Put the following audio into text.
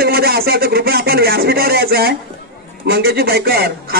मध्ये असाल तर कृपया आपण व्यासपीठावर यायचं आहे. मंगेशजी बायकर.